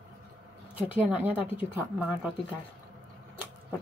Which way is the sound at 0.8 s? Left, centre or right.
Centre.